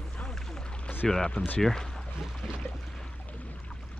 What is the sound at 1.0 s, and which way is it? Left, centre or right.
Speech, centre.